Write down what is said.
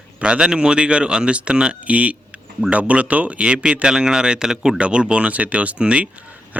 ప్రధాని మోదీ గారు అందిస్తున్న ఈ డబ్బులతో ఏపీ, తెలంగాణ రైతులకు డబుల్ బోనస్ అయితే వస్తుంది.